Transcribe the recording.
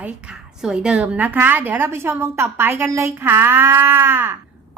ค่ะ สวยเดิมนะคะ เดี๋ยวเราไปชมองค์ต่อไปกันเลยค่ะ